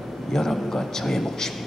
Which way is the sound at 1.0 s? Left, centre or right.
Centre.